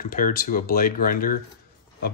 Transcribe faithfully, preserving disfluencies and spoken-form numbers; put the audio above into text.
Compared to a blade grinder, a